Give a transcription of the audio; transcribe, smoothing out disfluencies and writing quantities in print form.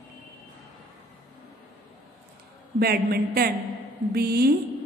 Badminton. B.